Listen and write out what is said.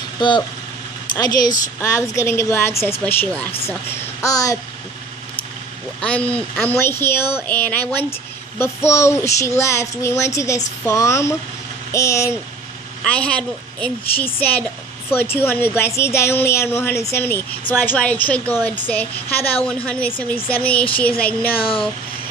But I was gonna give her access, but she left. So, I'm right here, and I went, before she left, we went to this farm, and she said for 200 grass seeds, I only had 170. So I tried to trick her and say, how about 177? And she was like, no.